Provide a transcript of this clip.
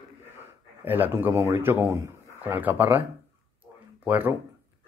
El atún, como hemos dicho, con alcaparra, puerro.